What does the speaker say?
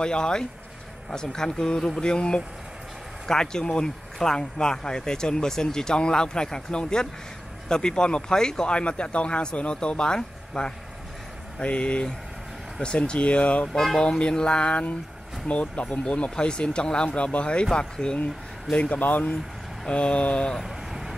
អស់ហើយបាទសំខាន់គឺរូបរាងមុខកាយជើងមុនខ្លាំងបាទហើយតែជនបើសិនជាចង់ឡើងផ្នែកខាងក្នុងទៀតទៅ2020ក៏អាចមកតាក់ទងហាងស្វេនអូតូបានបាទហើយបើសិនជាបងបងមានឡានម៉ូត19 20សៀនចង់ឡើងប្របើហើយបាទគ្រឿងលេងកបោន។